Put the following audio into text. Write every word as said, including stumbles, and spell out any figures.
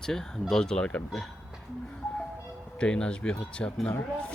হচ্ছে দশ ডলার কাটবে। ট্রেন আসবে হচ্ছে আপনার।